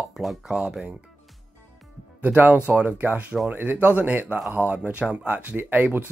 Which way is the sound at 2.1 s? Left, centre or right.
Right.